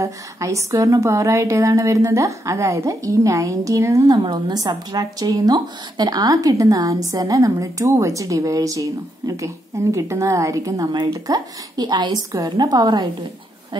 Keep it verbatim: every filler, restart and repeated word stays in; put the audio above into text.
I സ്ക്വയറിന് പവറായിട്ട് ഏതാണ് വരുന്നത്? അതായത് ഈ നയൻറ്റീനിൽ നിന്ന് നമ്മൾ ഒന്ന് സബ്ട്രാക്ട് ചെയ്യുന്നു, then ആ കിട്ടുന്ന ആൻസറിനെ നമ്മൾ ടു വെച്ച് ഡിവൈഡ് ചെയ്യുന്നു. ഓക്കെ, then കിട്ടുന്നതായിരിക്കും നമ്മൾക്ക് ഈ ഐ സ്ക്വയറിന്റെ പവറായിട്ട് വരുന്നത്.